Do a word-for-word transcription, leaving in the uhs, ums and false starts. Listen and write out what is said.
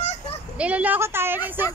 Niloloko tayo ni.